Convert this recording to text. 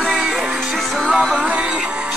She's so lovely.